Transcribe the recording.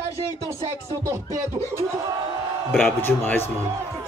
Então sexo torpedo. Brabo demais, mano.